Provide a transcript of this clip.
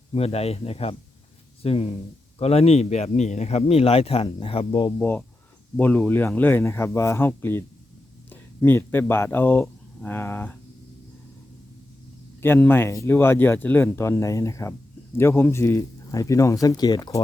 เมื่อใดนะครับ ซึ่งกรณีแบบนี้นะครับมีหลายท่านนะครับบ่รู้เรื่องเลยนะครับ ว่าเฮากรีด มีดไปบาดเอา แก่นไม้หรือว่าเหยื่อเจริญตอนไหนนะครับ เดี๋ยวผมสิให้พี่น้องสังเกตขอ